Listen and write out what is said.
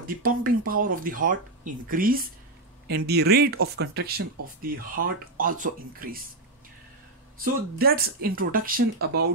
The pumping power of the heart increase and the rate of contraction of the heart also increase. So that's introduction about.